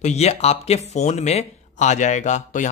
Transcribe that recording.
तो ये आपके फ़ोन में आ जाएगा। तो यहाँ।